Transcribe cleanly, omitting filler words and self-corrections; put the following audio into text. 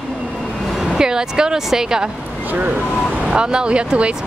Here, let's go to Sega. Sure. Oh no, we have to wait.